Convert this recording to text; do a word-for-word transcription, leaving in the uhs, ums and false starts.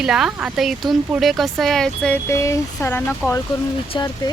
आता इथून पुढे कसं यायचं आहे ते सरांना कॉल करून विचारते.